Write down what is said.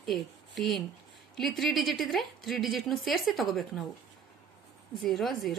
18. ಇಲ್ಲಿ 3 ಡಿಜಿಟ್ ಇದ್ರೆ 3 ಡಿಜಿಟ್ನು ಸೇರಿಸಿ ತಗೋಬೇಕು ನಾವು. 0 0.